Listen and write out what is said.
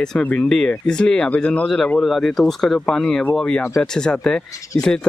इसमें भिंडी है, इसलिए यहाँ पे जो नोजल है वो लगा दिए, तो उसका जो पानी है वो अब यहाँ पे अच्छे से आता है, इसलिए।